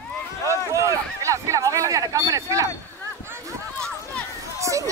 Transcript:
Sige lang, okay lang yan. Nagkamali, sige lang.